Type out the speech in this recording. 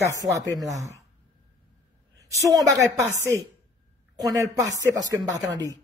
Ka frape m la. Si yon bagay pase, konnen l pase paske m pa tande.